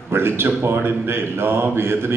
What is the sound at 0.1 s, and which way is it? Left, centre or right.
A man's voice, right.